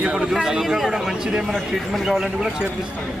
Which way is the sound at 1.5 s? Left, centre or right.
Centre.